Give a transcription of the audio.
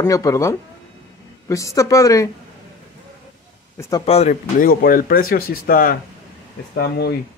Perdón. Pues está padre. Está padre. Le digo, por el precio sí está muy,